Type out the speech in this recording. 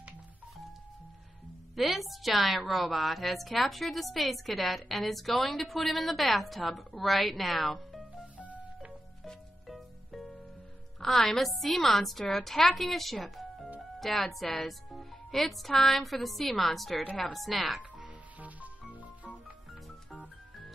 This giant robot has captured the space cadet and is going to put him in the bathtub right now. I'm a sea monster attacking a ship. Dad says, it's time for the sea monster to have a snack.